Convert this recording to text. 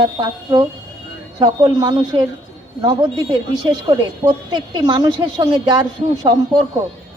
পাত্র, সকল মানুষের, নবদ্বীপের বিশেষ করে প্রত্যেকটি মানুষের সঙ্গে যার সুসম্পর্ক।